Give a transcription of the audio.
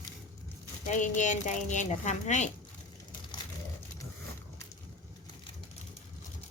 ใจเย็นๆใจเย็นๆเดี๋ยวทำให้